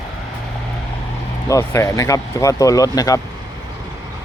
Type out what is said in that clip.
รอดแสนนะครับ เฉพาะตัวรถนะครับ